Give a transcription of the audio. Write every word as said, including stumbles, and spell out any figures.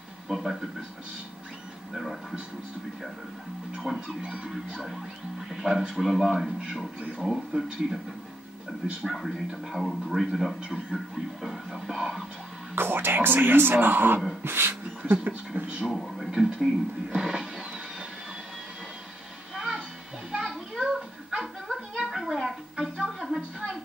But back to business. There are crystals to be gathered, twenty to be exact. The planets will align shortly, all thirteen of them, and this will create a power great enough to rip the Earth apart. Properly Cortex A S M R. utilized, however, the crystals can absorb and contain the energy. Crash, is that you? I've been looking everywhere. I don't have much time.